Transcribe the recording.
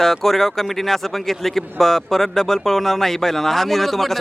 कोरेगाव कमिटीने असं पण घेतलं की परत डबल पळवणार नाही बैलांना, हा निर्णय तुम्हाला कसा?